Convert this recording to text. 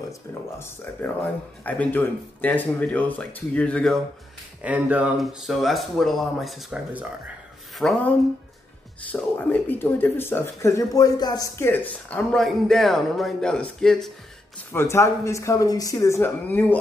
It's been a while since I've been on. I've been doing dancing videos like 2 years ago. And so that's what a lot of my subscribers are from. So I may be doing different stuff because your boy got skits. I'm writing down the skits. Photography's coming. You see this new